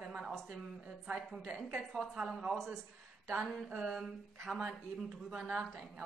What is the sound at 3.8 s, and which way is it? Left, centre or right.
Speech, centre.